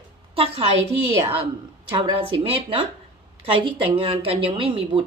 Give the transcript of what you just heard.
ถ้าใครที่ ชาวราศีเมษเนาะใครที่แต่งงานกันยังไม่มีบุตร